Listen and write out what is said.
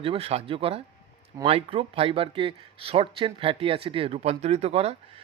হজমে সাহায্য করা, মাইক্রো ফাইবারকে short chain fatty অ্যাসিডে রূপান্তরিত করা।